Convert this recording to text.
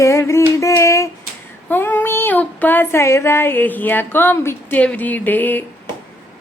Every day. Ummi, Uppa, Saira, Yahya, comb it every day.